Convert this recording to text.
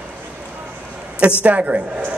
It's staggering.